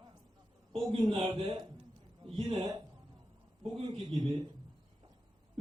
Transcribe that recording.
O günlerde yine bugünkü gibi.